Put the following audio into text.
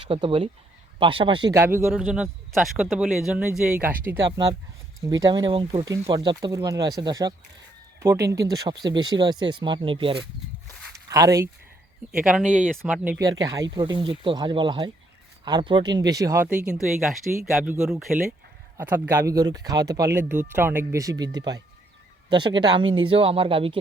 করতে বলি। পাশাপাশি গাভী গরুর জন্য চাষ করতে বলি এজন্যই যে এই ঘাসটিতে আপনার ভিটামিন এবং প্রোটিন পর্যাপ্ত পরিমাণে রয়েছে। দর্শক, প্রোটিন কিন্তু সবচেয়ে বেশি রয়েছে স্মার্ট নেপিয়ারে। আর এ কারণেই এই স্মার্ট নেপিয়ারকে হাই প্রোটিনযুক্ত ঘাস বলা হয়। আর প্রোটিন বেশি হওয়াতেই কিন্তু এই ঘাসটি গাভী গরু খেলে, অর্থাৎ গাভী গরুকে খাওয়াতে পারলে দুধটা অনেক বেশি বৃদ্ধি পায়। দর্শক, এটা আমি নিজেও আমার গাভীকে।